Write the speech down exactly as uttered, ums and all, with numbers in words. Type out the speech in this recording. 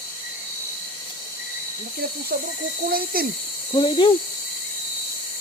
Ang laki na pusa bro, kulay itim. Kulay itim.